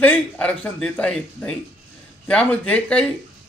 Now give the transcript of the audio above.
कुठलंही आरक्षण देता येत नाही. त्यामुळे जे काही